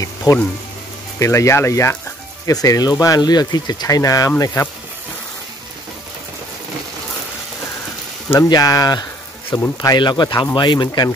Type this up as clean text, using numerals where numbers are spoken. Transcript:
พ่น เป็นระยะระยะเกษตรในรั้วบ้านเลือกที่จะใช้น้ำนะครับ น้ำยาสมุนไพรเราก็ทำไว้เหมือนกัน